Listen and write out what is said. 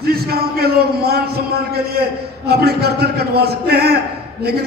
जिस गांव के लोग मान सम्मान के लिए अपनी गर्दन कटवा सकते हैं, लेकिन।